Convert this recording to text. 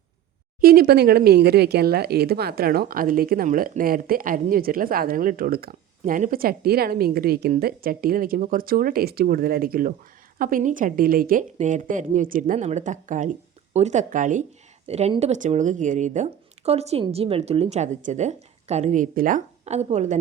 ഇനിയിപ്പോൾ നിങ്ങൾ മീൻകറി വയ്ക്കാനുള്ള ഏത് പാത്രമാണോ അതിലേക്ക് നമ്മൾ നേരത്തെ അരിഞ്ഞു വെച്ചിട്ടുള്ള സാധനങ്ങൾ ഇട്ട് കൊടുക്കാം. ഞാനിപ്പോൾ ചട്ടിയിലാണ് മീൻകറി വയ്ക്കുന്നത്. ചട്ടിയിൽ വയ്ക്കുമ്പോൾ കുറച്ചുകൂടെ ടേസ്റ്റ് കൂടുതലായിരിക്കുമല്ലോ. അപ്പോൾ ഇനി ചട്ടിയിലേക്ക് നേരത്തെ അരിഞ്ഞു വെച്ചിരുന്ന നമ്മുടെ തക്കാളി, ഒരു തക്കാളി, 2 പച്ചമുളക് കീറിയത്, കുറച്ച് ഇഞ്ചിയും വെളുത്തുള്ളിയും ചതച്ചത്, കറിവേപ്പില, അതുപോലെ തന്നെ.